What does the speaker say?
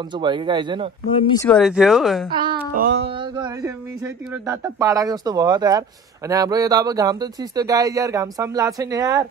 सन्चो भएको गाइज होइन। मलाई मिस गरेको थियो हौ। गरेको थियो मिस है, तिम्रो दाँत त पाडाको जस्तो भयो त यार। अनि हाम्रो यता अब घाम त छिस्तो गाइज यार, घाम साम लाग्छ छैन यार।